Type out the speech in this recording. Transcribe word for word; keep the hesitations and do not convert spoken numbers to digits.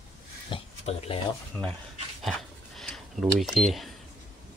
นี่เปิดแล้วนะ ดูอีกที